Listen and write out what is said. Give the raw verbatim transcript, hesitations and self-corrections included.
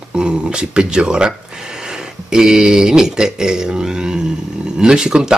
mm, si peggiora. E niente, ehm, noi si contatta.